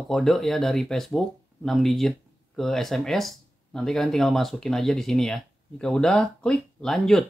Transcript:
Kode ya dari Facebook 6 digit ke SMS. Nanti kalian tinggal masukin aja di sini ya. Jika udah, klik lanjut.